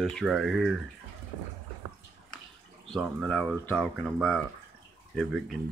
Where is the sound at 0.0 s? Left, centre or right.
Centre.